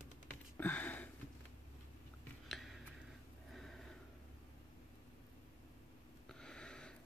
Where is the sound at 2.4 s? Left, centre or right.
Centre.